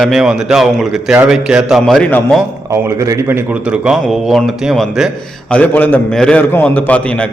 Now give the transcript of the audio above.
எல்லாமே வந்துட்டு அவங்களுக்கு தேவைக்கேற்ற மாதிரி நம்ம அவங்களுக்கு ரெடி பண்ணி கொடுத்துருக்கோம் ஒவ்வொன்றுத்தையும் வந்து. அதே போல் இந்த மெரருக்கும் வந்து பார்த்தீங்கன்னா.